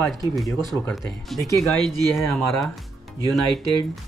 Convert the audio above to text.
आज की वीडियो को शुरू करते हैं। देखिए गाइस, ये है हमारा यूनाइटेड।